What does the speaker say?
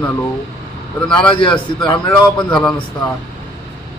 आलो. तर नाराजी असती तर हा मेळावा पण झाला नसता.